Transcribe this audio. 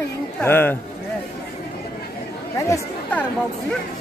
İyi muhtarım. He. Ben eski muhtarım baldızıyım.